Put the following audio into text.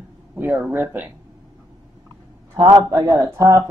We are ripping. I got a top